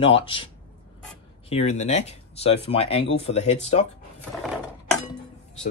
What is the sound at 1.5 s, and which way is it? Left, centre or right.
Speech, left.